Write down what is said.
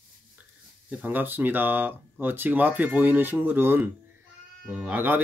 네, 반갑습니다. 지금 앞에 보이는 식물은 아가베.